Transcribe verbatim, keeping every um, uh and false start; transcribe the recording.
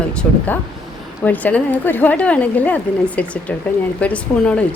ഒഴിച്ചു കൊടുക്കുക. വെളിച്ചെണ്ണ നിങ്ങൾക്ക് ഒരുപാട് വേണമെങ്കിൽ അതിനനുസരിച്ചിട്ട് കൊടുക്കാം. ഞാനിപ്പോൾ ഒരു സ്പൂണോളം ഒഴിച്ചു.